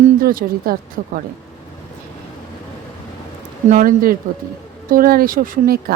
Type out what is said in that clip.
ইন্দ্র চরিতার্থ করে। নরেন্দ্রের প্রতি, তোর আর এসব শুনে।